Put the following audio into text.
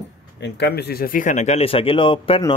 En cambio, si se fijan, acá le saqué los pernos.